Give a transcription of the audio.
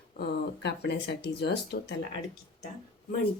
कापण्यासाठी जो असतो त्याला अडकित्ता म्हणतात.